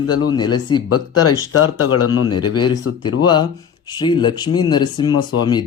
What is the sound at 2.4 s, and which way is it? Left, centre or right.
Speech, centre.